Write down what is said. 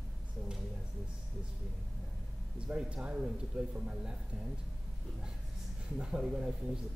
So yes, this feeling. It's very tiring to play for my left hand. Normally when I finish the